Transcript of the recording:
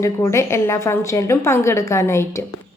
കൂടെ എല്ലാ ഫംഗ്ഷനിലും പങ്കെടുക്കാനായിട്ട്.